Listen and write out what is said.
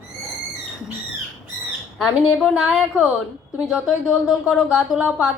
আমি নেব না এখন, তুমি যতই দোল দোল করো, গা দোলাও, পা।